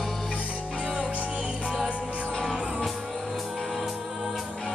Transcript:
No, he doesn't come home.